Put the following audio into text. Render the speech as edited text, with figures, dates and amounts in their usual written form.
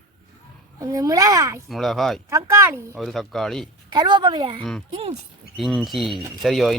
மிளகாய். மிளகாய். தக்காளி. ஒரு தக்காளி. கருவேப்பிலை. இஞ்சி. இஞ்சி. சரியோ.